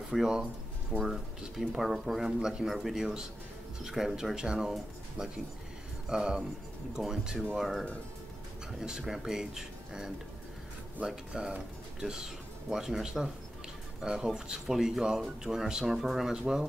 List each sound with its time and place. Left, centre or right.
0.1 s speech: centre
6.0 s speech: centre
12.6 s speech: centre